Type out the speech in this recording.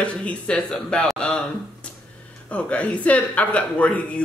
He said something about, oh God, he said, I forgot the word he used.